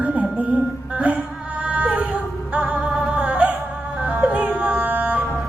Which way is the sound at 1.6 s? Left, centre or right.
Centre.